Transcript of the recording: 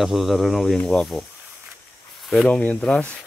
Pedazo de terreno bien guapo. Pero mientras.